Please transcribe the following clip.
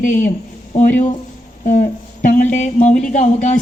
ഓരോ തങ്ങളുടെ മൗലിക അവകാശ.